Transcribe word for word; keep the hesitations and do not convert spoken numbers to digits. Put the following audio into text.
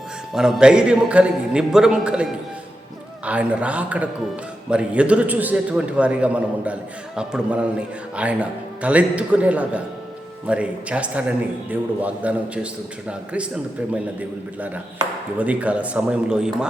మనం ధైర్యము కలిగి, నిబ్బరము కలిగి ఆయన రాకడకు మరి ఎదురు చూసేటువంటి వారిగా మనం ఉండాలి. అప్పుడు మనల్ని ఆయన తలెత్తుకునేలాగా మరి చేస్తాడని దేవుడు వాగ్దానం చేస్తుంటున్న. క్రీస్తునందు ప్రియమైన దేవుని బిడ్డలారా, ఈ ఉదయకాల సమయంలో ఈ మా.